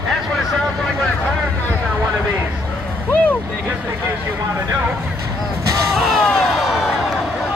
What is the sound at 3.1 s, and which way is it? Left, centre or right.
Vehicle, left.